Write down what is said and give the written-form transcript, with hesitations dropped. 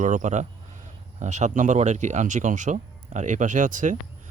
পাড়া 7 নম্বর ওয়ার্ডের কি আংশিক অংশ। আর এ পাশে আছে।